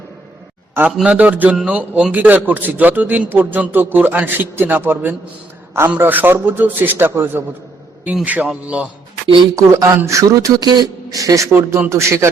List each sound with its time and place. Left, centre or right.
0.9 s speech: centre
1.2 s a man's voice: right
8.1 s speech: right
9.6 s speech: right
10.6 s speech: right
11.2 s speech: right
11.5 s speech: right